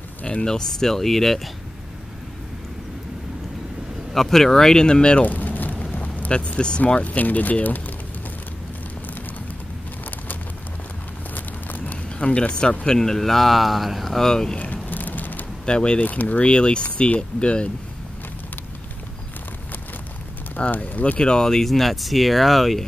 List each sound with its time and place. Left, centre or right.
0.4 s speech: centre
4.1 s speech: centre; by 5.2 s left
5.2 s a sound: left
6.3 s speech: left
7.0 s speech: left
11.3 s a sound: left
12.8 s speech: centre
14.2 s speech: centre
14.6 s vehicle: left
15.6 s speech: left
16.0 s speech: left
16.4 s speech: left
20.6 s speech: left; by 22.8 s centre